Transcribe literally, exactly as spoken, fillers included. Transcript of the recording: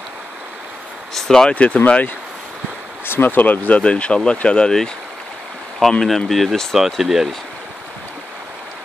İstirahət etmək qismət olar bizə də inşallah, gələrik. Hamı ilə bir yerdə istirahət eləyərik.